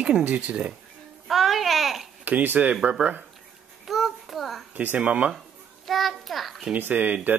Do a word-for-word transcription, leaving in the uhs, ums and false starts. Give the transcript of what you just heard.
You gonna do today? Okay. Can you say Barbara? Papa. Can you say Mama? Tata. Can you say Dad?